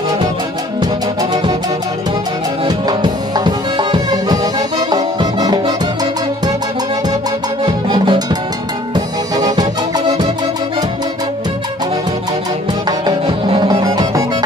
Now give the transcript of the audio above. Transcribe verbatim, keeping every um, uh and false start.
(no speech)